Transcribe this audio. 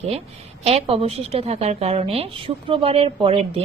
এক অবশিষ্ট থাকার কারণে শুক্রবারের পরের দিন।